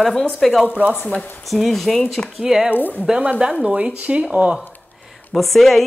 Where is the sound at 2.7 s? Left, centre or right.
Left.